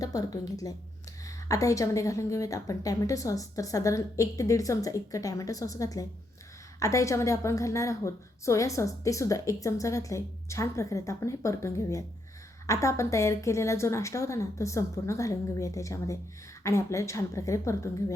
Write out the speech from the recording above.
परतून घेतलं आहे. आता ह्याच्यामध्ये घालून घेऊयात आपण टॅमॅटो सॉस. तर साधारण 1 ते 1.5 चमचा इतकं टॅमॅटो सॉस घातलं आहे. आता याच्यामध्ये आपण घालणार आहोत सोया सॉस, ते सुद्धा 1 चमचा घातला आहे. छान प्रकारे आपण हे परतून घेऊयात. आता आपण तयार केलेला जो नाश्ता होता ना तो संपूर्ण घालून घेऊया त्याच्यामध्ये आणि आपल्याला छान प्रकारे परतून घेऊया.